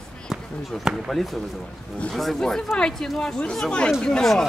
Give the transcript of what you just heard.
Ну что ж, мне полицию вызывать? Вы мешаете? Вызывайте, ну а что? Вызывайте.